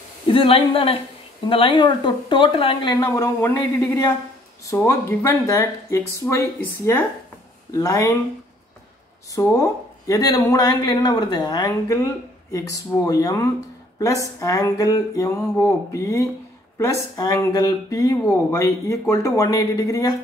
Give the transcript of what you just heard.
இது லைன் தானே. இந்த லைனோட டோட்டல் ஆங்கிள் என்ன வரும்? 180 டிகிரியா? So given that XY is a line, so எது இந்த மூணு ஆங்கிள் என்ன வருது? Angle XOM plus angle MOP plus angle POY equal to 180 டிகிரியா?